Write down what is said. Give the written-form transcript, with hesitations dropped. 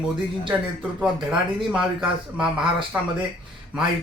मोदीजींच्या नेतृत्वात धडाडीने महाराष्ट्रामध्ये महायुती.